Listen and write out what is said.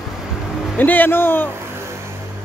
Hindi, ano.